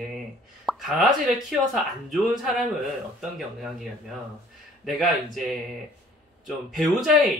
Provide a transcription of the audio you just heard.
강아지를 키워서 안 좋은 사람은 어떤 경향이냐면 내가 이제 좀 배우자에